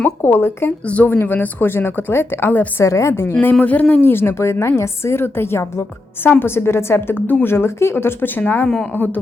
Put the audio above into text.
Смаколики. Зовні вони схожі на котлети, але всередині неймовірно ніжне поєднання сиру та яблук. Сам по собі рецептик дуже легкий, отож починаємо готувати.